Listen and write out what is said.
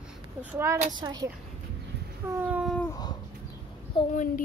It's right outside here. Oh, windy.